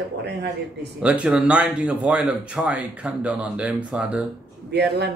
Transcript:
Orang yang hadir di sini. Let your anointing of oil of joy come down on them, Father. Biarlah.